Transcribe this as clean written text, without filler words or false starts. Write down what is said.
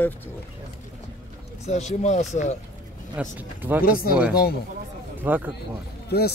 Евтило. Сега ще има да се Това какво е? Редовно. Това какво е? Това е.